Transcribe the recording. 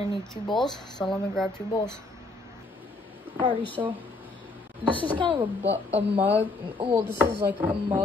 I need two bowls, so let me grab two bowls. Alrighty, so this is kind of a mug. Well, this is like a mug.